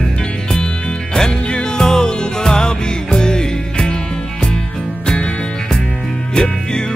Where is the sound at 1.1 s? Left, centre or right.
Centre.